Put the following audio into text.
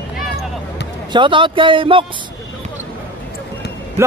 Shout out kay Mox.